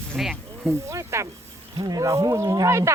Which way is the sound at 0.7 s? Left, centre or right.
Right.